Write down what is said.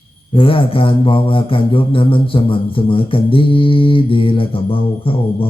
หรืออาการพองอาการยุบนั้นมันสม่ำเสมอกันดีดีแล้วก็เบาเข้าเบา